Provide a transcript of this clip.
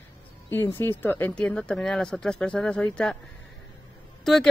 Insisto, entiendo también a las otras personas. Ahorita tuve que